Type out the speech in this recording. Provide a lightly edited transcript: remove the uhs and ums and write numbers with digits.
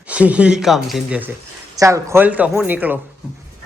ઈ કામ સીંધે છે. ચાલ ખોલ તો હું નીકળું.